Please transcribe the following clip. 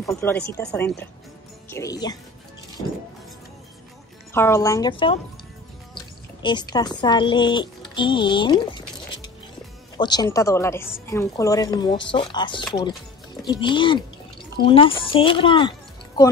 Con florecitas adentro. Qué bella. Karl Lagerfeld. Esta sale en $80 en un color hermoso azul. Y vean, una cebra con